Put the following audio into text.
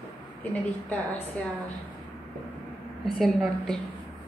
Tiene vista hacia el norte.